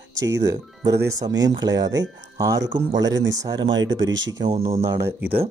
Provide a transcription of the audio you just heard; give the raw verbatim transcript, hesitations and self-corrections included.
ചെയ്ത് വെറുതെ സമയം കളയാതെ ആർക്കും വളരെ നിസ്സാരമായിട്ട് പരീക്ഷിക്കാവുന്ന ഒന്നാണ് ഇത്.